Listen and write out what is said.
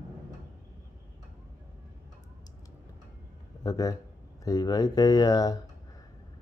Ok, thì với cái.